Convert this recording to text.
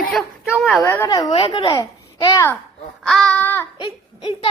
정우야, 왜 그래, 왜 그래? 얘야, 일단.